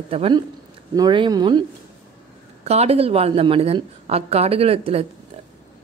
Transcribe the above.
நுழையும் முன் காடுகள் வாழ்ந்த மனிதன் அக்காடுகளில்.